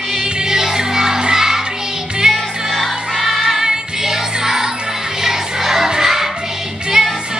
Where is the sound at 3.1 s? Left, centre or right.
Centre.